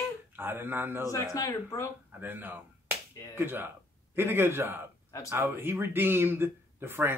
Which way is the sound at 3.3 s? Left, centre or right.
Right.